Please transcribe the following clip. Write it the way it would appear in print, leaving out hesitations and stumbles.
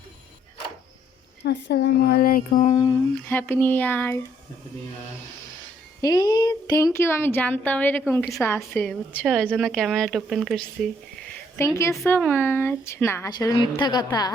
আসসালামু আলাইকুম, happy new year. A thank you. আমি জানতাম এরকম কিছু আছে, বুঝছো, এই জন্য ক্যামেরাটা ওপেন করছি। Thank you so much. না, আসলে মিথ্যা কথা।